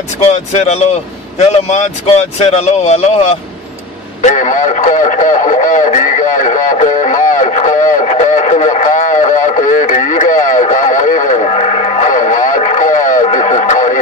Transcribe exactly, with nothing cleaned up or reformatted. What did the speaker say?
Squad said hello. Tell them Mod Squad said hello. Aloha. Hey, Mod Squad's passing the five to you guys out there. Mod Squad's passing the five out there to you guys. I'm waving from Mod Squad. This is twenty.